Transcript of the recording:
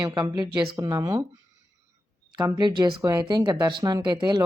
మేము కంప్లీట్ చేసుకున్నాము. కంప్లీట్ చేసుకుని అయితే ఇంకా దర్శనానికి అయితే.